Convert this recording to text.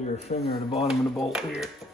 Your finger at the bottom of the bolt here.